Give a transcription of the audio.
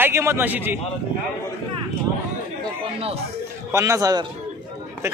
काय किंमत म्हशीची? 50,000. तर.